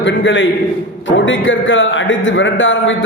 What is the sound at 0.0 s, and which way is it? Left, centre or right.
A man's voice, left.